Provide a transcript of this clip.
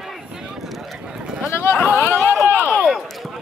¡Dale, gorro! ¡Dale, gorro!